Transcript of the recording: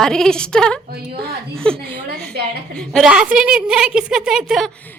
ಭಾರಿ ಇಷ್ಟ. ಅಯ್ಯೋ, ಅದೇ ನಾನು ಹೇಳೋದೇ ಬೇಡ ಕಣೆ. ರಾತ್ರಿ ನಿದ್ದೆ ಕಿಸ್ಕೊತಾ ಇತ್ತು.